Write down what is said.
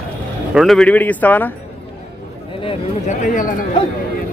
రెండు విడివిడికి ఇస్తావానా? రెండు జత.